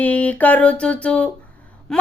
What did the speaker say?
కరుచుచు.